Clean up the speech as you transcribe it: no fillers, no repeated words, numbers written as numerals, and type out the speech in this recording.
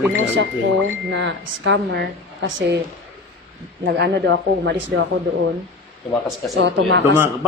Pinost ako na scammer kasi nag-ano daw ako, umalis daw ako doon. Tumakas kasi. So, tumakas.